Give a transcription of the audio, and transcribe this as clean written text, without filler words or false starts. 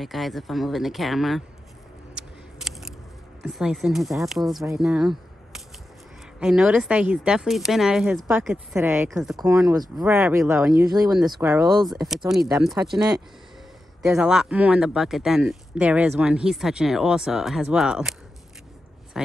Guys, if I'm moving the camera, I'm slicing his apples right now. I noticed that he's definitely been out of his buckets today because the corn was very low. And usually when the squirrels, if it's only them touching it, there's a lot more in the bucket than there is when he's touching it also as well. So I